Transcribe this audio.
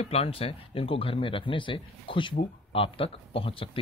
Plants हैं जिनको घर में रखने से खुशबू आप तक पहुंच सकती।